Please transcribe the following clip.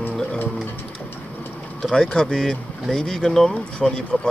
3 kW Navy genommen von